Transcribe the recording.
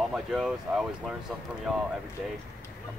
All my Joes, I always learn something from y'all every day. I'm